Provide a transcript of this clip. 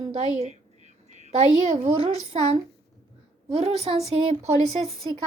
Dayı. Dayı, vurursan seni polise.